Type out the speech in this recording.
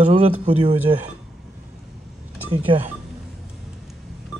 ज़रूरत पूरी हो जाए, ठीक है।